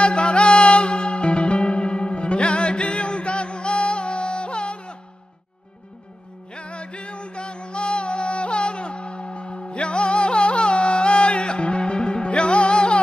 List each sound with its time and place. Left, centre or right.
0.0 s music: left
6.5 s music: left